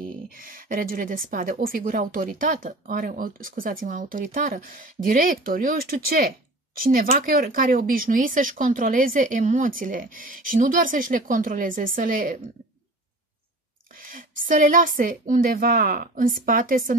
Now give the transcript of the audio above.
Regele de spade, o figură autoritară, scuzați-mă, autoritară, director, eu știu ce, cineva care e obișnuit să-și controleze emoțiile și nu doar să-și le controleze, să le lase undeva în spate, să